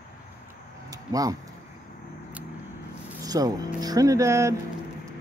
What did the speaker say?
Wow. So, Trinidad.